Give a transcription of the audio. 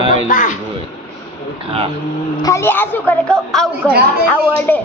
ખાલી આ શું કરે કહું, આવું કરે, આવું અડે.